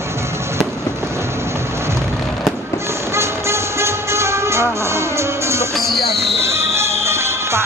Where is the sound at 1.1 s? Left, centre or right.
Right.